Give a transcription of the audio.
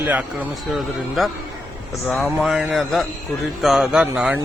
ಆಕ್ರಮಿಸಿರುವುದರಿಂದ ರಾಮಾಯಣದ ಕುರಿತಾದ ನಾಣ್ಯ.